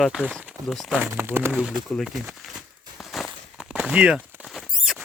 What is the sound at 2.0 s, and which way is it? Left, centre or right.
Crumpling, centre.